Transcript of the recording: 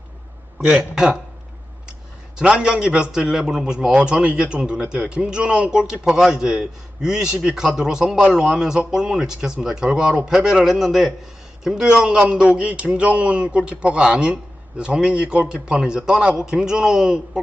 예. 지난 경기 베스트 11을 보시면 저는 이게 좀 눈에 띄어요. 김준홍 골키퍼가 이제 U22 카드로 선발로 하면서 골문을 지켰습니다. 결과로 패배를 했는데 김두영 감독이 김정훈 골키퍼가 아닌 정민기 골키퍼는 이제 떠나고 김준홍